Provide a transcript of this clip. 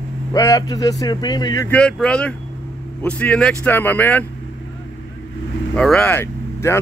Right after this here Beamer, you're good, brother. We'll see you next time, my man. All right. Down.